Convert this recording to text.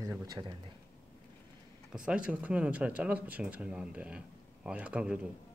붙여야 되는데. 그러니까 사이즈가 크면은 차라리 잘라서 붙이는 게 차라리 나은데. 아, 약간 그래도.